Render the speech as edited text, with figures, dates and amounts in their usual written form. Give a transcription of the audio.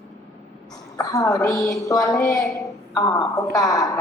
ข่าวดีตัวเลขโอกาส